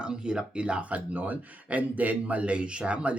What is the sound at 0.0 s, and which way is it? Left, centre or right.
Speech, right.